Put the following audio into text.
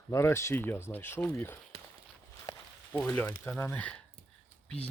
Нарешті я знайшов їх. Погляньте на них.